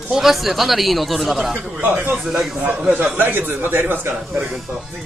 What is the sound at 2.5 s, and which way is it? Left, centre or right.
Speech, right.